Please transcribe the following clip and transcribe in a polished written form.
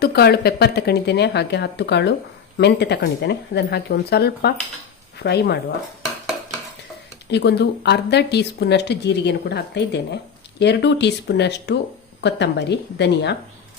10 ಕಾಳು ಪೆಪ್ಪರ್ ತಗೊಂಡಿದ್ದೇನೆ, ಹಾಗೆ 10 ಕಾಳು ಮೆಂತೆ ತಗೊಂಡಿದ್ದೇನೆ. ಅದನ್ನು ಹಾಕಿ ಒಂದು ಸ್ವಲ್ಪ ಫ್ರೈ ಮಾಡುವ. ಈಗೊಂದು ಅರ್ಧ ಟೀ ಸ್ಪೂನಷ್ಟು ಜೀರಿಗೆಯನ್ನು ಕೂಡ ಹಾಕ್ತಾ ಇದ್ದೇನೆ. 2 ಟೀ ಸ್ಪೂನಷ್ಟು ಕೊತ್ತಂಬರಿ ಧನಿಯಾ.